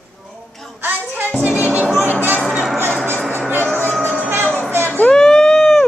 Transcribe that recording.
Attention, Amy Ford guests and employees, please congratulate the Trammell family. Woo!